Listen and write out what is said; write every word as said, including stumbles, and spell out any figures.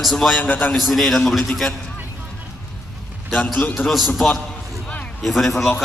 Semua yang datang di sini dan membeli tiket dan terus support event-event lokal.